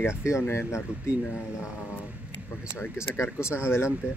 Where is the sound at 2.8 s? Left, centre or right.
Left.